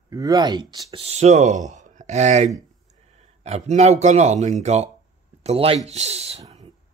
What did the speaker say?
Right, so I've now gone on and got the lights.